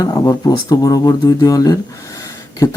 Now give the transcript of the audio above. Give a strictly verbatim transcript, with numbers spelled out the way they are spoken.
আবার প্রস্থ বরাবর দুই দেওয়ালের ক্ষেত্র।